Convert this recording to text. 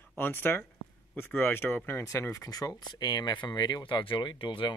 OnStar with garage door opener and sunroof controls, AM/FM radio with auxiliary, dual zone.